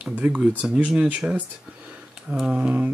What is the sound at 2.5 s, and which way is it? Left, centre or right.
Speech, right.